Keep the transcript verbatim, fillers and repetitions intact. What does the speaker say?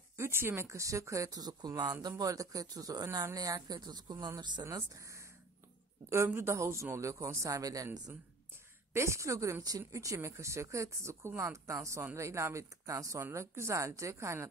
üç yemek kaşığı kaya tuzu kullandım. Bu arada kaya tuzu önemli. Eğer kaya tuzu kullanırsanız ömrü daha uzun oluyor konservelerinizin. beş kilogram için üç yemek kaşığı kaya tuzu kullandıktan sonra, ilave ettikten sonra güzelce kaynat.